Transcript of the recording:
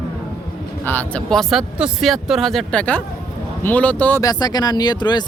আচ্ছা, 75-76 হাজার টাকা মূলত বেচা কেনার নিয়ত রয়েছে।